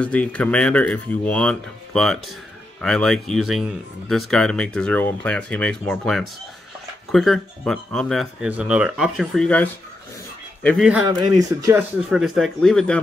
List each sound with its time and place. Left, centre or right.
0.0 s speech: centre
11.1 s speech: centre
12.1 s speech: centre